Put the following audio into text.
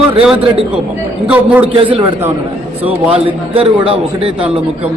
రేవంత్ రెడ్డి కోపం, ఇంకో 3 కేసులు పెడతా ఉన్నాడు. సో వాళ్ళిద్దరు కూడా ఒకటే తాళ్ళ ముఖం.